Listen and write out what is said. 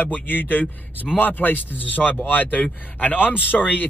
What you do. It's my place to decide what I do. And I'm sorry.